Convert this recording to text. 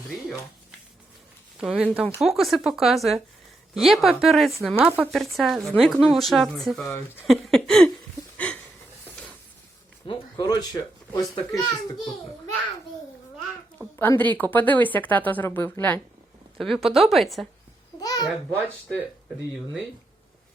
Андрію. То він там фокуси показує. Є папірець, нема папірця, зникнув у шапці. Зникають. Ну, коротше, ось такий шестикутник. Андрійко, подивись, як тато зробив. Глянь. Тобі подобається? Як бачите, рівний.